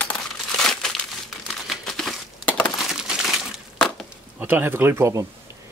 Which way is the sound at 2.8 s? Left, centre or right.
Centre.